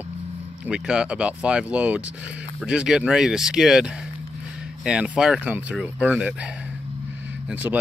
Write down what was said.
We cut about 5 loads. We're just getting ready to skid, and fire come through, burned it. And so by